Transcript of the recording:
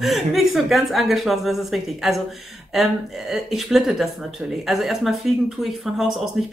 Nicht so ganz angeschlossen, das ist richtig. Also ich splitte das natürlich. Also erstmal fliegen tue ich von Haus aus nicht.